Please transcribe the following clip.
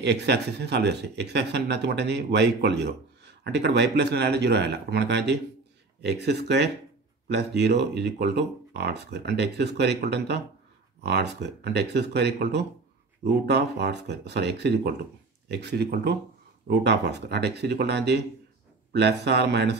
X యాక్సిస్ని solve చేస్తాయి. X axis అంటే nothing అంటే y equal 0. అంటే ఇక్కడ why plus వేయాలి, 0 వేయాలి. అప్పుడు మనకి అది x square plus 0 is equal to r square. అంటే X square equal to ఎంత? Are square. అంటే x square equal to root of r square, sorry, x is equal to root of r square. అంటే X is equal to అది plus are minus.